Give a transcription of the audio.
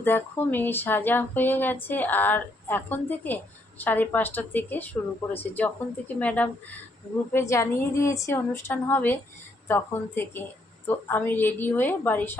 দেখো মেয়ে সাজা হয়ে গেছে, আর এখন থেকে 5:30 থেকে শুরু করেছে। যখন থেকে ম্যাডাম গ্রুপে জানিয়ে দিয়েছে অনুষ্ঠান হবে তখন থেকে। তো আমি রেডি হয়ে বাড়ির।